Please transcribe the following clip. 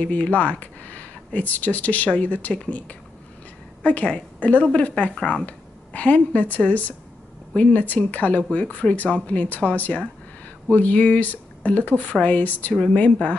You like. It's just to show you the technique. Okay, a little bit of background. Hand knitters, when knitting color work, for example intarsia, will use a little phrase to remember